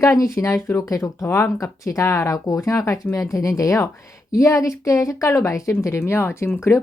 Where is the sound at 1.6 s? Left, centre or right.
Left.